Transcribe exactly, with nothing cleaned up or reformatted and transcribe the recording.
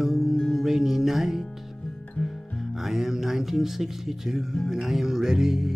Rainy night. I am nineteen sixty-two and I am ready.